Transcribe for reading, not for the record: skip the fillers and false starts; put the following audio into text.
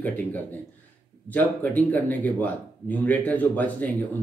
Cutting कर दें। जब कटिंग करने के बाद न्यूमरेटर जो बच जाएंगे उन।